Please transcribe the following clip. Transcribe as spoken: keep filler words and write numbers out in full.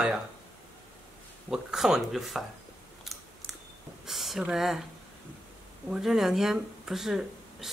呀！我看到你我就烦。小白，我这两天不是。